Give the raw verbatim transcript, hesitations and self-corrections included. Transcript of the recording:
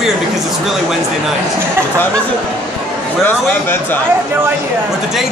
Weird because it's really Wednesday night. What time is it? Where are we? Bedtime. I have no idea. We're at the day.